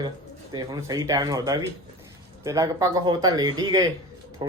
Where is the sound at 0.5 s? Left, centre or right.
Centre.